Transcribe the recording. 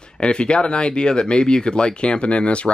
And if you got an idea that maybe you could like camping in this